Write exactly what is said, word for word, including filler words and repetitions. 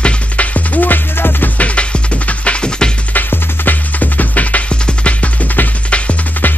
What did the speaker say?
Wicked Attitude.